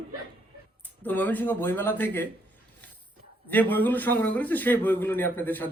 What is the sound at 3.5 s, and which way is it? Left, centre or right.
A man's voice, centre.